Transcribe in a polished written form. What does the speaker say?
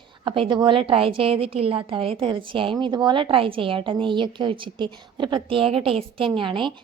അപ്പോൾ ഇതുപോലെ ട്രൈ ചെയ്തിട്ടില്ലാത്തവരെ തീർച്ചയായും ഇതുപോലെ ട്രൈ ചെയ്യാം കേട്ടോ. നെയ്യൊക്കെ ഒഴിച്ചിട്ട് ഒരു പ്രത്യേക ടേസ്റ്റ് തന്നെയാണ്.